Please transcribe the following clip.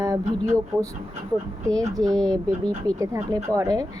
Video post করতে যে baby পেটে থাকলে পরে।